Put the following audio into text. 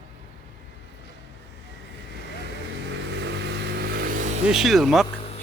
Yeşilırmak.